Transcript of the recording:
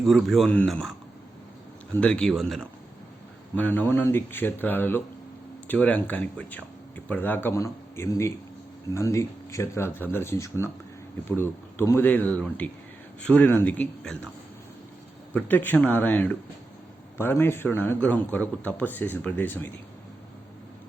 గురుభ్యో నమః. అందరికీ వందనం. మన నవనంది క్షేత్రాలలో చివరి అంకానికి వచ్చాం. ఇప్పటిదాకా మనం 8 నంది క్షేత్రాలు సందర్శించుకున్నాం. ఇప్పుడు 9వ సూర్యనందికి వెళ్దాం. ప్రత్యక్ష నారాయణుడు పరమేశ్వరుని అనుగ్రహం కొరకు తపస్సు చేసిన ప్రదేశం ఇది.